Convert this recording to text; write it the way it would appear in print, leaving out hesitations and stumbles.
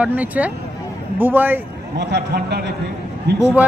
নিচ্ছে বুবাই। মাথা ঠান্ডা রেখে। বুবাই।